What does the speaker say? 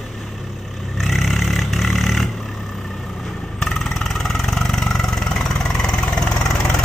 (no speech)